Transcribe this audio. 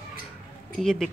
ये।